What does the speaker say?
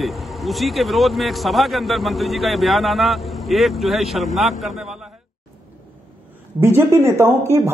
उसी के विरोध में एक सभा के अंदर मंत्री जी का ये बयान आना एक जो है शर्मनाक करने वाला है। बीजेपी नेताओं की।